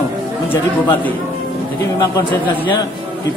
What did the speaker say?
Menjadi bupati. Jadi memang konsentrasinya di